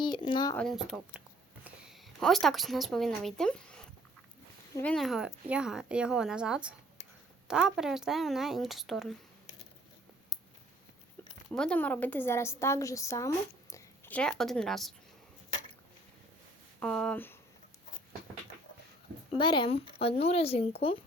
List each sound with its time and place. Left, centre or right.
0.0 s speech: centre
0.5 s a woman's voice: centre
4.8 s speech: centre
11.5 s a woman's voice: centre
16.8 s speech: centre
19.4 s speech: centre